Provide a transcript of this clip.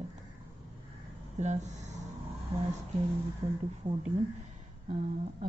Plus y square is equal to 14.